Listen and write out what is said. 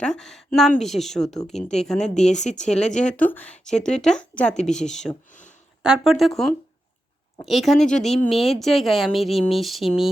নাম বিশেষ্য হতো, কিন্তু এখানে দিয়েছি ছেলে যেহেতু, সেহেতু এটা জাতি বিশেষ্য। তারপর দেখো এখানে যদি মেয়ের জায়গায় আমি রিমি, সিমি,